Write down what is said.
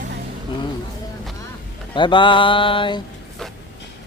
Bye-bye.